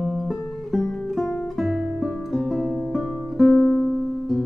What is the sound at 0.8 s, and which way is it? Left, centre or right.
Music, centre.